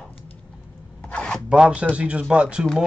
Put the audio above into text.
Bob says he just bought two more.